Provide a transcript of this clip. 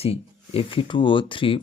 C Fe2O3।